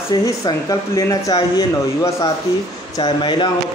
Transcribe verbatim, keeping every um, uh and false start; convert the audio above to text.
से ही संकल्प लेना चाहिए। नवयुवा साथी, चाहे महिला हो।